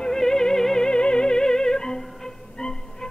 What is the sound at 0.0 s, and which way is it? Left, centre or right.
Music, centre.